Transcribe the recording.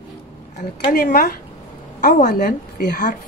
الكلمة أولا في حرف.